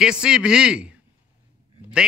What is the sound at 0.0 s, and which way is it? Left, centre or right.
A woman's voice, centre.